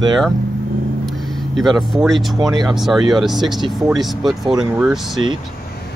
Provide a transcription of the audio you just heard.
There. You've got a 40-20, I'm sorry, you got a 60-40 split folding rear seat.